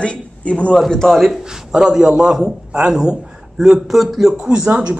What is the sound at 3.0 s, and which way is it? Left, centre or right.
Speech, centre.